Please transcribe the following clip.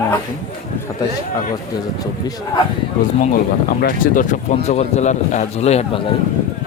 আলাইকুম। 27 আগস্ট 2024 রোজ মঙ্গলবার আমরা আসছি দর্শক পঞ্চগড় জেলার ঝোলাইহাট বাজারে।